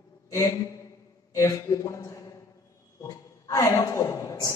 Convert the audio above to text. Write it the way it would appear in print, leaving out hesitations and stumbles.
MFO પણ થાય. Okay, આ એના ફોર્મ્યુલા છે.